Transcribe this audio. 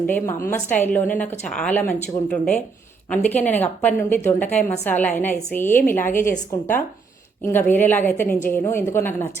మా అమ్మ స్టైల్లోనే నాకు చాలా మంచిగా ఉంటుండే. అందుకే నేను అప్పటి నుండి దొండకాయ మసాలా అయినా సేమ్ ఇలాగే చేసుకుంటా. ఇంకా వేరేలాగైతే నేను చేయను, ఎందుకో నాకు నచ్చ.